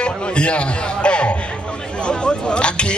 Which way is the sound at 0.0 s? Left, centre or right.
Left.